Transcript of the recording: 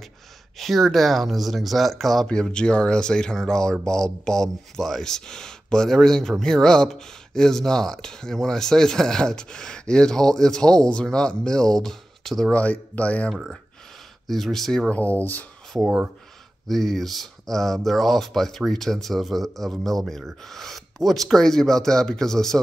Here down is an exact copy of a GRS $800 ball vise, but everything from here up is not. And when I say that, its holes are not milled to the right diameter. These receiver holes for these, they're off by 3/10 of a millimeter. What's crazy about that, because I so